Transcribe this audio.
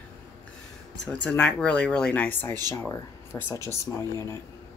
So it's a really, really nice size shower for such a small unit.